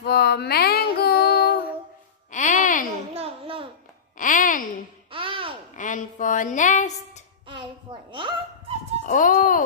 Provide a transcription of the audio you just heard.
For mango. N. No, no. N. N. N for nest. N for nest. O.